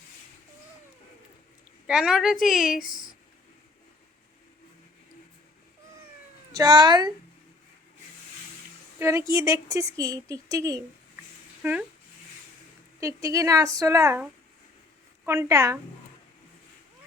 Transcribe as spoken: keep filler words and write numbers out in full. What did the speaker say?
কেন উঠেছিস? চল। তুই ওখানে কি দেখছিস? কি টিকটিকি? হুম, টিকটিকি না আরশোলা? কোনটা?